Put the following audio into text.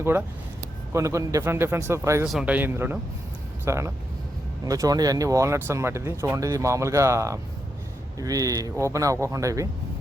కూడా కొన్ని కొన్ని different different prices ఉంటాయి ఇందులోను, సరేనా. ఇంకా చూడండి, ఇవన్నీ వాల్నట్స్ అనమాట. ఇది చూడండి, ఇది మామూలుగా ఇవి ఓపెన్ అవ్వకుండా ఇవి.